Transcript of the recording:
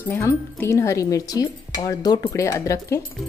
इसमें हम 3 हरी मिर्ची और 2 टुकड़े अदरक के।